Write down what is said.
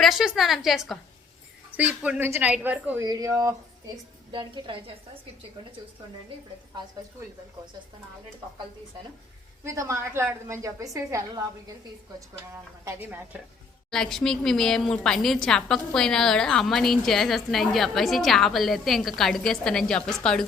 Brush స్నానం చేసుకో. So ఇప్పుడు నుంచి నైట్ వరకు వీడియో తీయడానికి ట్రై చేస్తాను, స్కిప్ చేయకుండా చూస్తుండండి. ఇప్పుడైతే ఫాస్ట్ ఫాస్ట్ ఉల్లిపాయలు కోసేస్తాను. ఆల్రెడీ తొక్కలు తీసాను, మీతో మాట్లాడదామని చెప్పేసి సెల్ లోపలికి వెళ్ళి తీసుకొచ్చుకున్నాను అనమాట. అది మ్యాటర్. లక్ష్మికి మేము ఏం పన్నీర్ చెప్పకపోయినా కూడా అమ్మ నేను చేసేస్తున్నానని చెప్పేసి చేపలు తెస్తే ఇంకా కడుగేస్తానని చెప్పేసి.